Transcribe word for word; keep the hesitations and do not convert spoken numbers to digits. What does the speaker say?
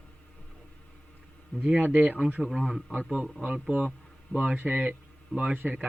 জিহাদে অংশগ্রহণ। অল্প অল্প বয়সে বয়সের।